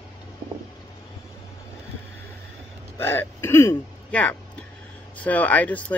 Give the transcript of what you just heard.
But yeah, so I just